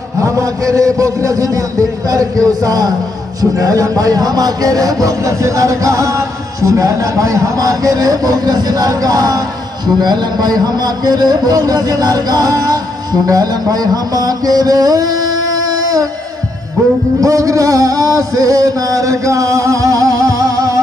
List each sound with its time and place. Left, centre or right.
0.2 s music: right
9.9 s a man's voice: right
17.2 s music: right